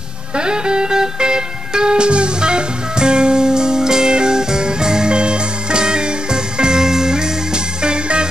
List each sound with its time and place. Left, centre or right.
0.5 s music: right